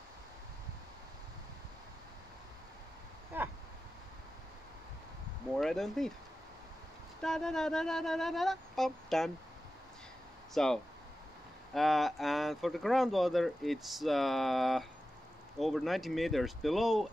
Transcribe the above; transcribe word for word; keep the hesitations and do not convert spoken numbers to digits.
Yeah, more I don't need. Da da da da da da da da da. Bum, done. So, uh, and for the groundwater, it's uh, over ninety meters below.